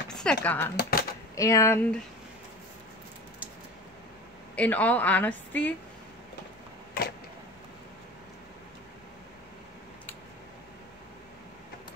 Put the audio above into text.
Lipstick on. And in all honesty,